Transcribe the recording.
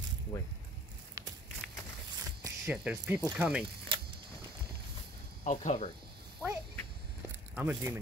Wait. Shit, there's people coming. I'll cover. What? I'm a demon.